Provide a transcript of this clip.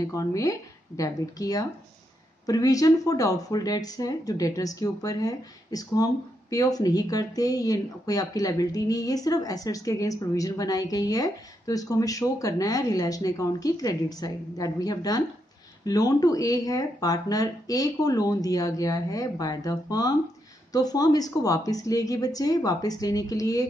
Account में debit किया। Provision for doubtful debts है जो डेटर्स के ऊपर है, इसको हम पे ऑफ नहीं करते, ये कोई आपकी लायबिलिटी नहीं है, ये सिर्फ एसेट्स के अगेंस्ट प्रोविजन बनाई गई है, तो इसको हमें शो करना है रियलाइजेशन अकाउंट की credit side, that we have done. Loan to A है, पार्टनर ए को लोन दिया गया है by the firm, तो फर्म इसको वापस लेगी बच्चे, वापस लेने के लिए।